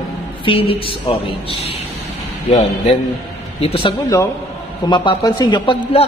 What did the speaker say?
Phoenix Orange. Yun. Then, dito sa gulong, kung mapapansin nyo, pag black